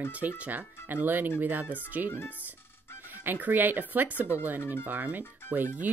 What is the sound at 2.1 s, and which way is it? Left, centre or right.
Speech, left.